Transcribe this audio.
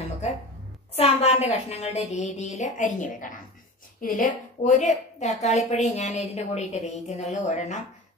നമുക്ക് സാമ്പാറിന്റെ കഷ്ണങ്ങളുടെ രീതിയിൽ അരിഞ്ഞു വെക്കണം. ഇതിൽ ഒരു തക്കാളിപ്പഴി ഞാൻ ഇതിന്റെ കൂടെ ഇട്ട് വേവിക്കുന്നുള്ളൂ. ഒരെണ്ണം.